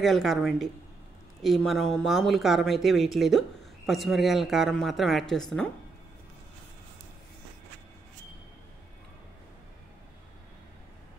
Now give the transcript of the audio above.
కారం అండి. ఈ మనం మామూలు కారం అయితే వేయట్లేదు, పచ్చిమిరపకాయల కారం మాత్రం యాడ్ చేస్తున్నాం.